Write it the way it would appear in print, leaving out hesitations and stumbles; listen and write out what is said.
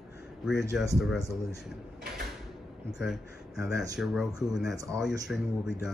Readjust the resolution. Okay, now that's your Roku, and that's all your streaming will be done.